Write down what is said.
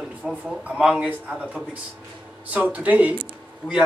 in Form 4, amongst other topics. So today we are